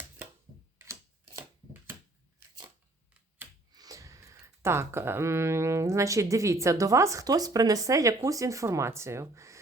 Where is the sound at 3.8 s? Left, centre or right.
Right.